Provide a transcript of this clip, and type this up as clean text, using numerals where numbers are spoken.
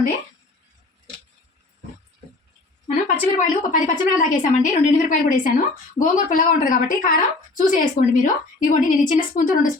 మనం పచ్చిమిరపకాయలు ఒక 10 పచ్చిమిరపకాయలు దాకా వేసామండి. 2 ఎండుమిరపకాయలు కూడా వేసాను. గోంగూర పుల్లగా ఉంటుంది కాబట్టి కారం చూసి వేసుకోండి మీరు. ఇదిగోండి నేను చిన్న స్పూన్తో 2